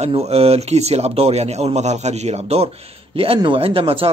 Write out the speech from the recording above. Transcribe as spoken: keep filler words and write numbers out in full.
أنه الكيس يلعب دور يعني أو المظهر الخارجي يلعب دور؟ لأنه عندما ترى.